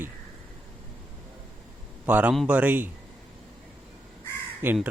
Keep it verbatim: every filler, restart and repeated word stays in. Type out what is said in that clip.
பரம்பரை என்று.